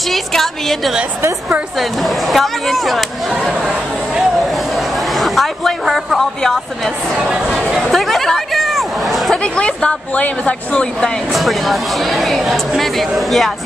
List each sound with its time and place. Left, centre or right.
0.1 s speech: centre
5.1 s a woman's voice: centre
7.2 s speech: centre
7.7 s chatter: centre
9.4 s speech: centre
11.3 s speech: centre